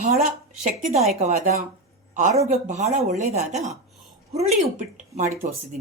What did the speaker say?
ಬಹಳ ಶಕ್ತಿದಾಯಕವಾದ, ಆರೋಗ್ಯಕ್ಕೆ ಬಹಳ ಒಳ್ಳೆಯದಾದ ಹುರುಳಿ ಉಪ್ಪಿಟ್ಟು ಮಾಡಿ ತೋರಿಸಿದ್ದೀನಿ.